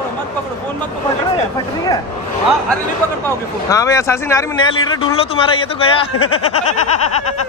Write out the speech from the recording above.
मत पकड़ो फोन, मत पकड़ो, फट रही है। हाँ, अरे नहीं पकड़ पाओगे फोन। हाँ भाई, असासिन आर्मी नया लीडर ढूंढ लो तुम्हारा, ये तो गया।